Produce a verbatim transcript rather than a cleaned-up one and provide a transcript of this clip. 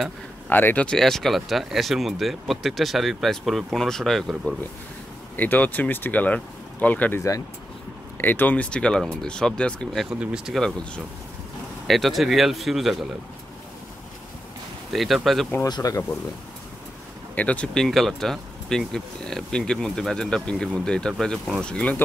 আর এটা হচ্ছে অ্যাশ কালারটা, অ্যাশের মধ্যে প্রত্যেকটা শাড়ির প্রাইস পড়বে পনেরোশো টাকা করে পড়বে। এটা হচ্ছে মিষ্টি কালার, কলকা ডিজাইন, এটাও মিষ্টি কালারের মধ্যে। সব দিয়ে আজকে এখন যে মিষ্টি কালার করছে সব। এটা হচ্ছে রিয়েল ফিরোজা কালার, তো এটার প্রাইস পনেরোশো টাকা পড়বে। এটা হচ্ছে পিঙ্ক কালারটা, পিঙ্ক পিঙ্কের মধ্যে, ম্যাজেন্টা পিঙ্কের মধ্যে, এটার প্রাইস পনেরোশো। এগুলো কিন্তু।